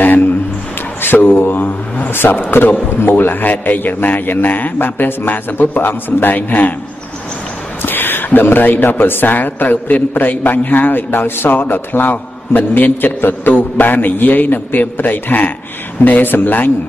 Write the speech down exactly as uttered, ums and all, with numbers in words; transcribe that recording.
បានសួរសពគ្រប់មូលហេតុអីយ៉ាងណាយ៉ាងណា បានព្រះសម្មាសម្ពុទ្ធព្រះអង្គសម្ដែងថា ដំរីដ៏ប្រសើរត្រូវព្រានព្រៃបាញ់ហើយដោយសដ៏ថ្លោស មិនមានចិត្តប្រទូស បាននិយាយនឹងព្រានព្រៃថា ណែសម្លាញ់។